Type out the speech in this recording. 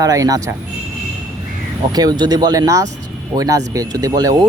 ইশারায় নাচা। ওকে যদি বলে নাচ, ওই নাচবে, যদি বলে।